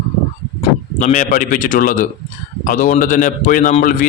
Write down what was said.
നമ്മെ പഠിപ്പിച്ചിട്ടുള്ളത്. അതുകൊണ്ട് തന്നെ എപ്പോഴും നമ്മൾ.